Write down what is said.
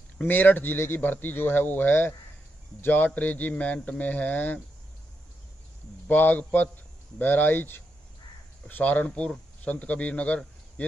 मेरठ जिले की भर्ती जो है वो है जाट रेजिमेंट में है, बागपत, बहराइच, सहारनपुर, संत कबीर नगर, ये।